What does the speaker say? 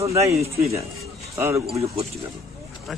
নেয়, নিশ্চয়ই নেয়, তারা অভিযোগ করছে কেন?